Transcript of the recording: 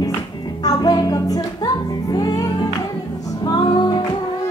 I wake up to the feeling each morning.